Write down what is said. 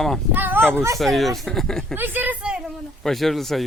Tamam. Kabul sayıyoruz. Başarı sayalım onu. Başarılı sayıyoruz.